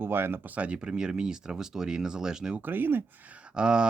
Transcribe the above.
Перебуває на посаді прем'єр-міністра в історії незалежної України.